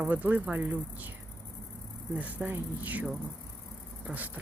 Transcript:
Справедлива лють не знає нічого про страх.